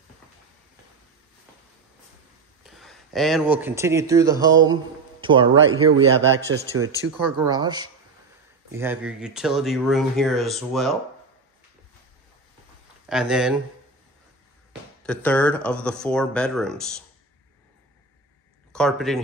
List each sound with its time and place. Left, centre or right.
2.6 s speech: centre
5.9 s a man's voice: right
7.4 s speech: centre
13.1 s speech: centre
14.7 s speech: centre
18.7 s speech: centre